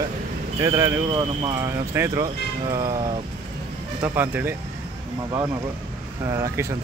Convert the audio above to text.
ಸ್ನೇಹಿತರೆ, ಇವರು ನಮ್ಮ ಸ್ನೇಹಿತರು ಮುತ್ತಪ್ಪ ಅಂತೇಳಿ, ನಮ್ಮ ಭಾವನವರು ರಾಕೇಶ್ ಅಂತ.